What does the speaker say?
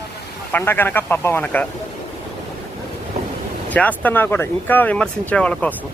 పండగనక పబ్బవనక చేస్తున్నా కూడా ఇంకా విమర్శించే వాళ్ళ కోసం.